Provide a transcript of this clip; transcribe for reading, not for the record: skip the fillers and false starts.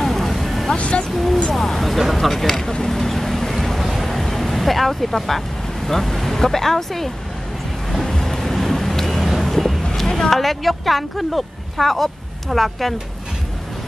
Varsågod. Man ska ta tallrik och äta på. ไปเอาสิป๊าป๊า Va? ก็ไปเอาสิอเล็กยกจานขึ้นลูกทาอบทลาแกน。